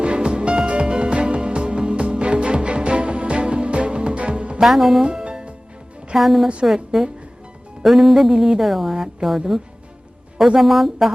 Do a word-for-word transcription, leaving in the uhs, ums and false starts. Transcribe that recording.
Ben onu kendime sürekli önümde bir lider olarak gördüm. O zaman daha